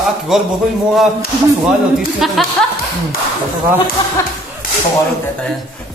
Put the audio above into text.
A kekawr bul hi muang a, a su ngai lo tih hriat a ni. Ka kha. Ka lo teh ta e.